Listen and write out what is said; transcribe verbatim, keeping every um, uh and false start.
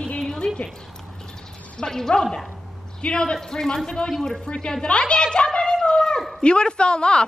He gave you a lead change. But you rode that. Do you know that three months ago you would have freaked out and said, I can't jump anymore! You would have fallen off.